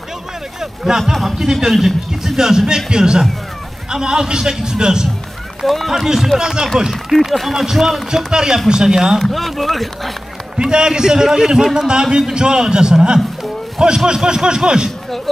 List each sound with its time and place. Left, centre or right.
0.6 s a man's voice: centre
5.9 s a man's voice: centre
6.9 s speech: centre
8.3 s a man's voice: right
9.3 s speech: centre
10.6 s a man's voice: right